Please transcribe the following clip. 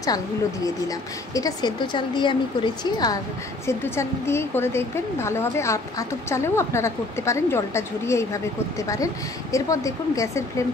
চালগুলো দিয়ে দিলাম। এটা সেদ্ধ চাল দিয়ে আমি করেছি, আর সেদ্ধ চাল দিয়েই করে দেখবেন ভালো হবে। আর আতপ চালেও আপনারা করতে পারেন, জলটা ঝরিয়ে এইভাবে করতে পারেন। এরপর দেখুন গ্যাসের ফ্লেম।